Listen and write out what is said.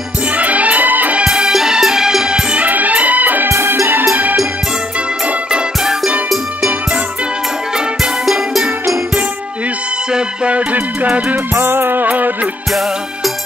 इससे बढ़कर और क्या।